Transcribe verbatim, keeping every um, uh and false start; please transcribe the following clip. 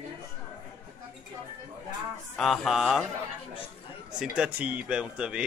Aha. Sind der Diebe unterwegs?